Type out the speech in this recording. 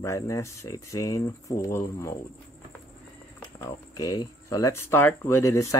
Brightness, it's in full mode. Okay, so let's start with the design.